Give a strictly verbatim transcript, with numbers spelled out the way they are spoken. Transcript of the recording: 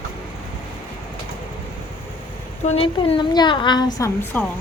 ตัวนี้เป็นน้ำยา อาร์ สามสิบสอง.